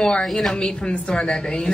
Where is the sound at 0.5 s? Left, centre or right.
Centre.